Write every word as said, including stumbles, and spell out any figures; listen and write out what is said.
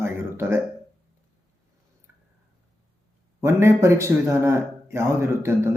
ಆಗಿರುತ್ತದೆ. ಒಂದನೇ ಪರೀಕ್ಷೆ ವಿಧಾನ ಯಾವುದಿರುತ್ತೆ ಅಂತಂದರೆ.